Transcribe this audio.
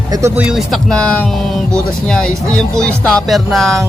Ito po yung stock ng butas niya. Yun po yung stopper ng